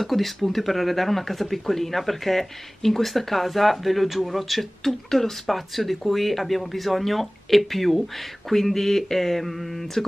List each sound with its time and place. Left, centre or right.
0.0 s speech: centre
5.1 s speech: centre
5.5 s speech: centre